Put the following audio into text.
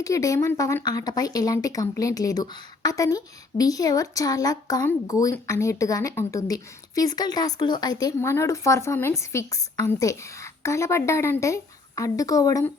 Daemon Pawan ఆటపై ఎలాంటి complaint లేదు. అతని బిహేవియర్ చాలా కామ్ గోయింగ్ అనేట్టుగానే ఉంటుంది. ఫిజికల్ టాస్క్లో అయితే మనోడు పర్ఫార్మెన్స్ ఫిక్స్ అంతే. కలబడ్డాడంటే అడ్డుకోవడం.